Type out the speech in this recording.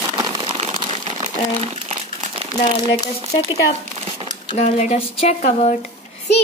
And now let us check it up. Now let us check about. See.